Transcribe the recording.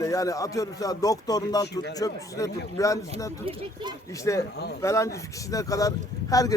Yani atıyorum sana doktorundan tut, çöpçüsüne tut, mühendisinden tut, işte falancı kişisine kadar herkes.